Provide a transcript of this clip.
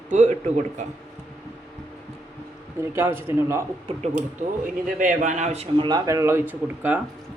ഉപ്പ് ഇട്ട് കൊടുക്കാം. ഇതിലേക്ക് ആവശ്യത്തിനുള്ള ഉപ്പിട്ട് കൊടുത്തു. ഇനി ഇത് വേവാൻ ആവശ്യമുള്ള വെള്ളം ഒഴിച്ച് കൊടുക്കുക.